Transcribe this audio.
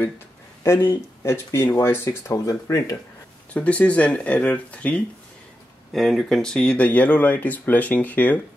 With any HP Envy 6000 printer. So this is an error 3, and you can see the yellow light is flashing here.